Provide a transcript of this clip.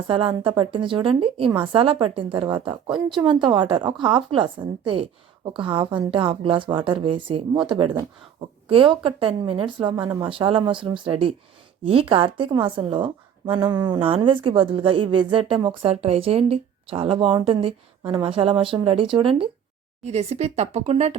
మసాలా అంతా పట్టింది చూడండి. ఈ మసాలా పట్టిన తర్వాత కొంచెం అంత వాటర్, ఒక హాఫ్ గ్లాస్ అంతే, ఒక హాఫ్ అంటే half glass water వేసి మూత పెడదాం. ఒకే ఒక 10 మినిట్స్లో మన మసాలా మష్రూమ్స్ రెడీ. ఈ కార్తీక మాసంలో మనం నాన్ వెజ్కి బదులుగా ఈ వెజ్ ఐటెం ఒకసారి ట్రై చేయండి, చాలా బాగుంటుంది. మన మసాలా మష్రూమ్ రెడీ చూడండి. ఈ రెసిపీ తప్పకుండా.